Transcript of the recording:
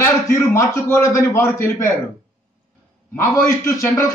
తీరు మార్చుకోలేదని వారు తెలిపారు. Maoist central.